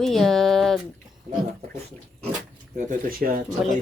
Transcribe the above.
Buyag. Wala na, tapos na. Ito siya. Tsaka.